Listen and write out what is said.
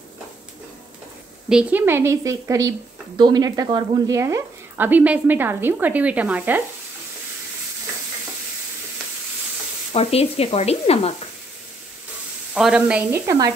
देखिए मैंने इसे करीब 2 मिनट तक और भून लिया है। अभी मैं इसमें डाल रही हूँ कटे हुए टमाटर और टेस्ट के अकॉर्डिंग नमक। और अब मैं इन्हें टमाटर